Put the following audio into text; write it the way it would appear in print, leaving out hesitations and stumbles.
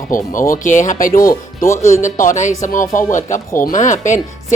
ผมโอเคฮะไปดูตัวอื่นกันต่อใน small forward ครับผมเป็นเซ